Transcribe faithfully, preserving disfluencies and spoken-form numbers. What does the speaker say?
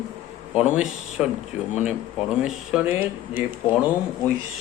পরমেশ্বর্য মানে পরমেশ্বরের যে পরম।